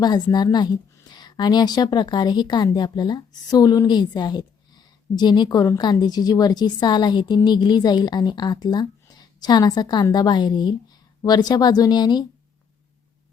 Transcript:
भाजणार नाहीत. आणि अशा प्रकारे हे कांदे आपल्याला सोलून घ्यायचे आहेत, जेणेकरून कांद्याची जी वरची साल आहे ती निघली जाईल आणि आतला छान असा कांदा बाहेर येईल. वरच्या बाजूने आणि.